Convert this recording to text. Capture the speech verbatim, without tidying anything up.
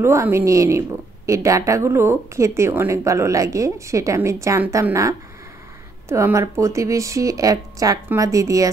আমি নিয়ে নিব। এই ডাঁটাগুলো খেতে অনেক ভালো লাগে, সেটা আমি জানতাম না। তো আমার প্রতিবেশী এক চাকমা দিদি।